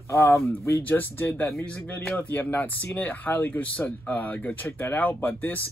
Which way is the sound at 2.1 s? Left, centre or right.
Left.